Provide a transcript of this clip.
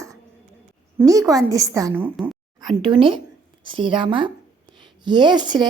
నీకు అందిస్తాను అంటూనే శ్రీరామ, ఏ